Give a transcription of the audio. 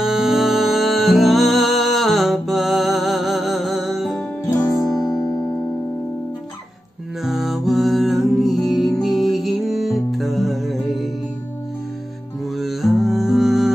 Na walang hinihintay mula.